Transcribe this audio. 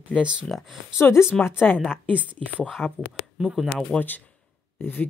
Bless una. So this matter na east e for happen. Make una watch the video.